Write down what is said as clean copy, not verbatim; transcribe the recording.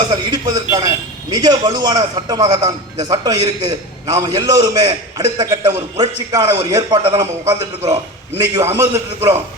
இடிப்பதற்கான மிக வலுவான சட்டமாகத்தான் இந்த சட்டம் இருக்கு. நாம எல்லோருமே அடுத்த கட்ட ஒரு புரட்சிக்கான ஒரு ஏற்பாட்டை தான் நம்ம உட்கார்ந்துட்டு இருக்கிறோம். இன்னைக்கு அமர்ந்துட்டு இருக்கிறோம்.